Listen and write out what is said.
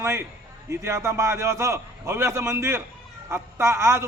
नाही. इथे आता महादेवाचं भव्य असं मंदिर आत्ता आज.